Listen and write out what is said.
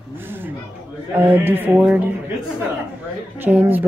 Dee Ford, James.